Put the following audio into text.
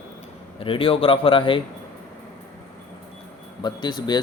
रेडिओग्राफर आहे 32 BS.